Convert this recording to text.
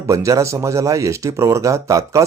बंजारा समाजाला एसटी प्रवर्गात तात्काळ.